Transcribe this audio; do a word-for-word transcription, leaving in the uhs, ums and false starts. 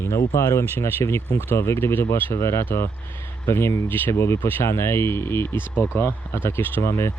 No uparłem się na siewnik punktowy, gdyby to była szewera, to pewnie dzisiaj byłoby posiane i, i, i spoko, a tak jeszcze mamy.